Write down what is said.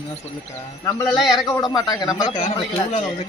சொல்லுக்கா. நம்மளெல்லாம் இறக்க விட மாட்டாங்க. நம்ம தான் பொம்பளைங்களா. திருவிழால வந்து.